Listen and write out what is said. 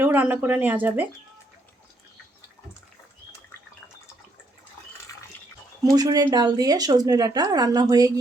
রান্না করে নেওয়া যাবে। মুসুরের ডাল দিয়ে সজনে ডাঁটা রান্না হয়ে।